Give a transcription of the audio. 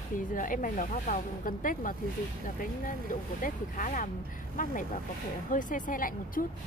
Thì em này nở hoa vào gần Tết mà thì cái nhiệt độ của Tết thì khá là mát mẻ và có thể hơi se se lạnh một chút.